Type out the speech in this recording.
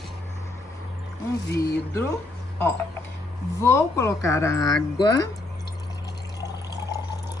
Um vidro, ó. Vou colocar água.